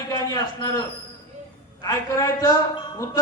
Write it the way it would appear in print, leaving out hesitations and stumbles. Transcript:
ठिकाणी असणार काय करायचं?